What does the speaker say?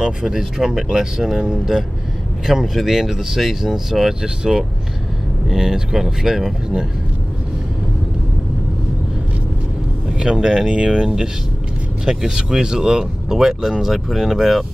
Offered his trumpet lesson, and coming to the end of the season, so I just thought, yeah, it's quite a flare up, isn't it? I come down here and just take a squeeze at the wetlands they put in about.